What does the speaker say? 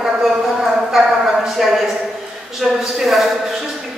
Taka ta misja jest, żeby wspierać tych wszystkich.